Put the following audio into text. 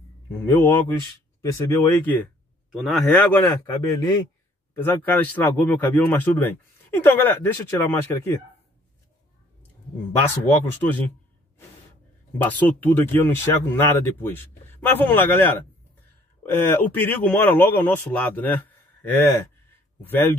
O meu óculos, percebeu aí que tô na régua, né? Cabelinho. Apesar que o cara estragou meu cabelo, mas tudo bem. Então, galera, deixa eu tirar a máscara aqui. Embaça o óculos todinho. Embaçou tudo aqui, eu não enxergo nada depois. Mas vamos lá, galera. O perigo mora logo ao nosso lado, né? O velho